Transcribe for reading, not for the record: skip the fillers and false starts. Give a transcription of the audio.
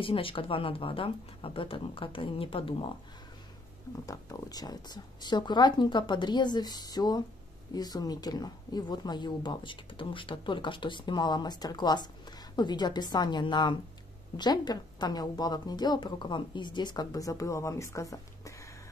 Резиночка 2 на 2, да, об этом как-то не подумала. Вот так получается. Все аккуратненько, подрезы, все изумительно. И вот мои убавочки, потому что только что снимала мастер-класс, ну, видеоописание на джемпер, там я убавок не делала по рукавам, и здесь как бы забыла вам и сказать.